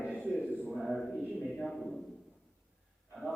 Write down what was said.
Süresi sona erdiği için mekan kullanımı. Yani.